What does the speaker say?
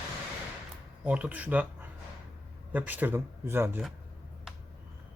Orta tuşu da yapıştırdım güzelce.